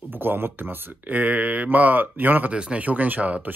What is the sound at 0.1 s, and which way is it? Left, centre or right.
Speech, right.